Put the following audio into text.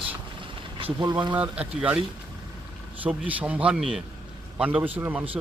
সুফল বাংলার একটি গাড়ি সবজি সম্ভার নিয়ে পাণ্ডবেশ্বরের মানুষের।